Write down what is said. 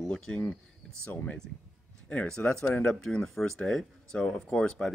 Looking, it's so amazing. Anyway, so that's what I ended up doing the first day. So of course, by the